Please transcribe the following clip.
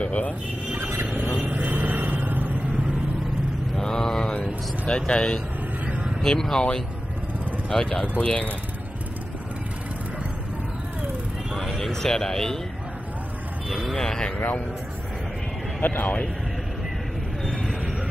Cửa. Đó, trái cây hiếm hoi ở chợ Cô Giang này. Những xe đẩy, những hàng rong ít ỏi.